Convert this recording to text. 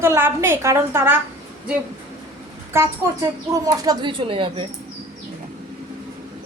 তো লাভ নেই, কারণ তারা যে কাজ করছে পুরো মশলা ধুয়ে চলে যাবে।